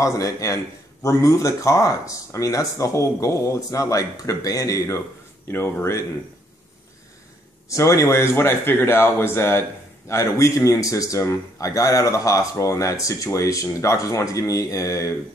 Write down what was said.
Causing it and remove the cause. I mean, that's the whole goal. It's not like put a Band-Aid over it. And so anyways, what I figured out was that I had a weak immune system. I got out of the hospital in that situation. The doctors wanted to give me a